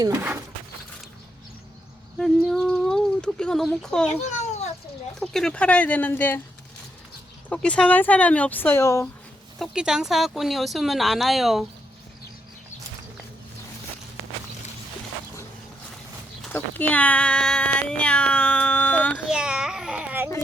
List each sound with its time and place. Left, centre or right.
0.0 s speech: centre
2.1 s a sound: centre
5.2 s speech: centre
7.5 s speech: centre
9.6 s speech: centre
16.5 s cat: centre